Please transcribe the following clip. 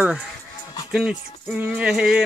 Gonna.